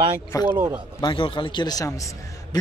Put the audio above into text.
Bank olaveradi. Bank orqali kelishamiz.